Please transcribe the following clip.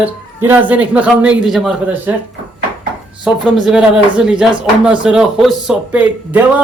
Birazdan ekmek almaya gideceğim arkadaşlar. Soframızı beraber hazırlayacağız. Ondan sonra hoş sohbet devam.